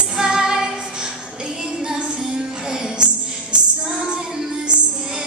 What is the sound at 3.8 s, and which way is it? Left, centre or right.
Music, centre.